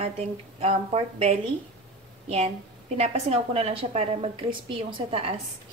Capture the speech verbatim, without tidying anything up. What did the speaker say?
Ating um, pork belly. Yan. Pinapasingaw ko na lang siya para mag-crispy yung sa taas.